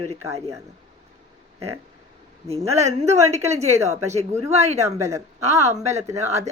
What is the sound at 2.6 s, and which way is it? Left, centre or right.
Speech, centre.